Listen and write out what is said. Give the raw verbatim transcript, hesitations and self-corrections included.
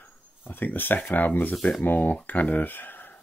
I think the second album was a bit more kind of